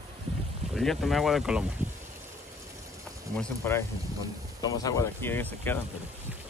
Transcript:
Pues ya tomé agua de Coloma. Como dicen por ahí, cuando tomas agua de aquí, ahí se quedan, pero.